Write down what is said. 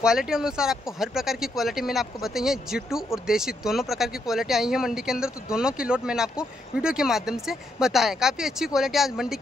Quality अनुसार आपको हर प्रकार की क्वालिटी मैंने आपको बताई है। G2 और देसी दोनों प्रकार की क्वालिटी आई है मंडी के अंदर, तो दोनों की लोट मैंने आपको वीडियो के माध्यम से बताया। काफ़ी अच्छी क्वालिटी आज मंडी।